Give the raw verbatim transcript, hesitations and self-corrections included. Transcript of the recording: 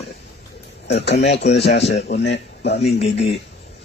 Ɛkame akɔyɛ saa sɛ ɔne Maame Ngege.